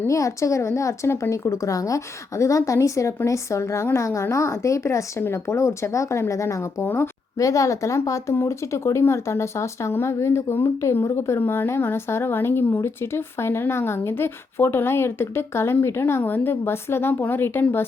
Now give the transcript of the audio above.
அர்ச்சகர் வந்து அர்ச்சனை பண்ணி கொடுக்குறாங்க. அதுதான் தனி சிறப்புன்னே சொல்கிறாங்க. நாங்கள் ஆனால் தேய்பிறை அஷ்டமியில் போல் ஒரு செவ்வாய்க்கிழமையில தான் நாங்கள் போனோம். வேதாளத்தெல்லாம் பார்த்து முடிச்சுட்டு கொடிமரத்தாண்ட சாஷ்டாங்கமாக விழுந்து கும்பிட்டு முருகப்பெருமானை மனசார வணங்கி முடிச்சுட்டு ஃபைனலாக நாங்கள் அங்கேருந்து ஃபோட்டோலாம் எடுத்துக்கிட்டு கிளம்பிட்டோம். நாங்கள் வந்து பஸ்ஸில் தான் போனோம். Return bus.